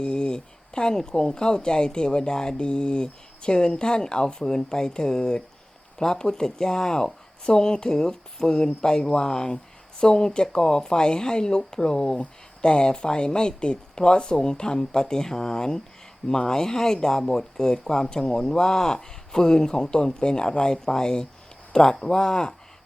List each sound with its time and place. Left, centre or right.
0.0 s speech: left